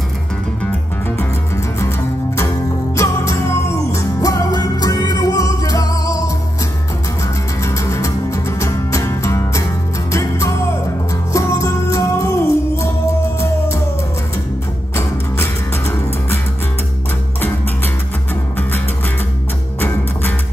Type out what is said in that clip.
Lord knows why we're free to work it all. Big foot for the Lord.